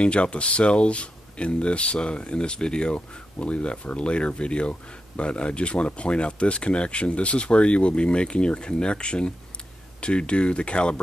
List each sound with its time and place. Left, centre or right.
0.0 s speech: left